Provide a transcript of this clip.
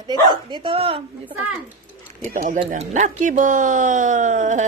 Dito, dito. Dito kasi. Dito, oh, ganyan. Lucky boy!